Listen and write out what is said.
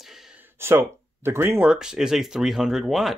So the Greenworks is a 300 watt.